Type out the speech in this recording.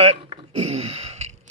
Right.